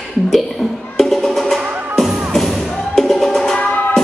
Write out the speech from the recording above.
Damn.